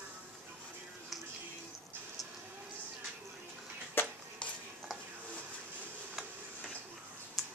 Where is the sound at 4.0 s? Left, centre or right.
Left.